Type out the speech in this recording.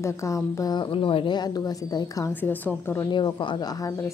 ꯀꯥꯝꯕ ꯂꯣꯏꯔꯦ꯫ ꯑꯗꯨꯒ ꯁꯤꯗ ꯑꯩ ꯈꯥꯡꯁꯤꯗ ꯁꯣꯛ ꯇꯧꯔꯅꯦꯕꯀꯣ꯫ ꯑꯗꯣ ꯑꯍꯥꯟꯕꯗ꯫